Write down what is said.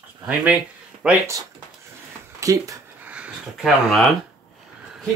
Behind me. Right. Keep, Mr. Cameraman, keep.